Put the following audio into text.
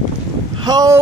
Ho.